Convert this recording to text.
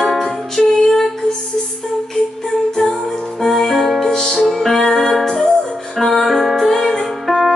Patriarchal system, kick them down with my ambition. Yeah, I do it on a daily.